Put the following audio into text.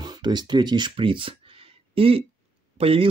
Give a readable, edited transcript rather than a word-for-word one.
То есть третий шприц. И появился.